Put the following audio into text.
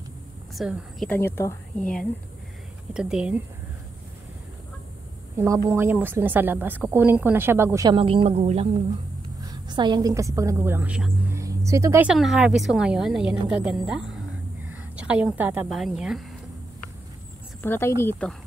So, kita nyo to. Ayan. Ito din. Yung mga bunga niya mostly nasa labas. Kukunin ko na siya bago siya maging magulang, no? Sayang din kasi pag nagulang siya. So, ito guys ang na-harvest ko ngayon. Ayan, ang gaganda. Tsaka yung tataba niya. So, punta tayo dito.